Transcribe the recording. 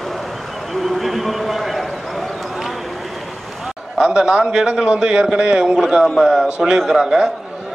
அந்த 4 இடங்கள் வந்து ஏற்கனவே உங்களுக்கு நம்ம சொல்லியிருக்கிறாங்க.